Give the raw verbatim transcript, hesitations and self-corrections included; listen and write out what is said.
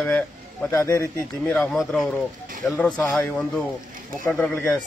ಮತ್ತೆ ಅದೇ ರೀತಿ ಜಮೀರ್ ಅಹಮದ್ ರವರು ಎಲ್ಲರೂ ಸಹ ಈ ಒಂದು ಮುಖಂಡರುಗಳಿಗೆ.